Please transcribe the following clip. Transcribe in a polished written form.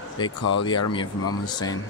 They call the army of Imam Hussein.